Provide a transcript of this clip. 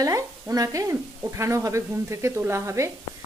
ওনাকে ওঠানো হবে, ঘুম থেকে তোলা হবে।